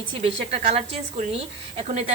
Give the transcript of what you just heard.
বেশি একটা colour change করিনি। এখন এটা।